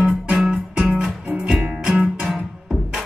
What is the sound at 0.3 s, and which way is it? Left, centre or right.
Music, centre.